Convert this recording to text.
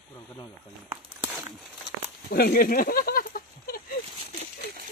Kurang kena lah kali. Kurang kena.